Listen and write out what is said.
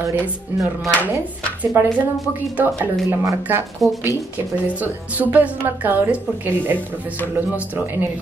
Normales. Se parecen un poquito a los de la marca Copic, que pues esto, supe esos marcadores porque el profesor los mostró en el